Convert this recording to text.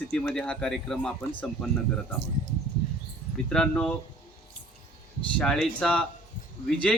स्थितीमध्ये हा कार्यक्रम आपण संपन्न करत आहोत. मित्रांनो, शाळेचा विजय.